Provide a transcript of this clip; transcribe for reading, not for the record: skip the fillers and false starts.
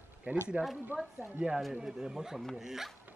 Can you see that? At the bottom side? Yeah, the bottom, yes.